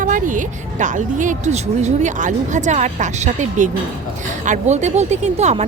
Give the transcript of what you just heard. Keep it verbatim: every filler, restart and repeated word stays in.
বাড়িয়ে ডাল দিয়ে একটু ঝুড়ি ঝুড়ি আলু ভাজা আর তার সাথে বেগুনি। আর বলতে বলতে কিন্তু আমাদের।